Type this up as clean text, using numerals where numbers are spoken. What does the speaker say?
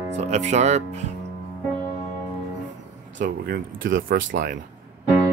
So F sharp. So we're going to do the first line.